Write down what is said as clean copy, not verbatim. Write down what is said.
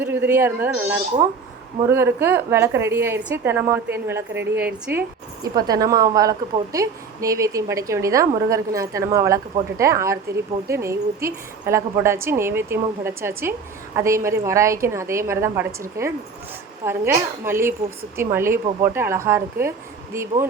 உதிரி உதிரியாக இருந்தால் தான் நல்லாயிருக்கும். முருகருக்கு விளக்கு ரெடி ஆயிடுச்சு. தெனமா தேன் விளக்கு ரெடி ஆயிடுச்சு. இப்போ தெனமா விளக்கு போட்டு நெய்வேத்தியம் படைக்க வேண்டியதான். முருகருக்கு நான் தெனமா விளக்கு போட்டுட்டேன். 6 திரி போட்டு நெய் ஊற்றி விளக்கு போட்டாச்சு. நெய்வேத்தியமும் படைச்சாச்சு. அதே மாதிரி வராய்க்கு நான் அதே மாதிரி தான் படைச்சிருக்கேன். பாருங்கள், மல்லிகைப்பூ சுற்றி மல்லிகைப்பூ போட்டு அழகாக இருக்குது தீபம்.